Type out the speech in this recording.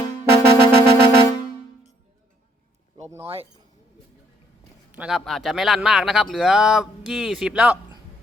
ลมน้อย นะครับ อาจจะไม่ลั่นมากนะครับ เหลือ 20 แล้ว